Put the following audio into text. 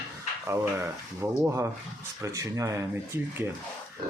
Але волога спричиняє не тільки